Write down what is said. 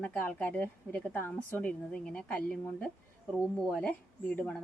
എന്നൊക്കെ ആൾക്കാർ ഇവരൊക്കെ താമസിച്ചുകൊണ്ടിരുന്നത് ഇങ്ങനെ കല്ലും കൊണ്ട് റൂം പോലെ വീട് പണിത്.